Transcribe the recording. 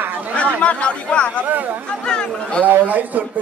ที่บ้านเราดีกว่าครับ เราไลฟ์สดไป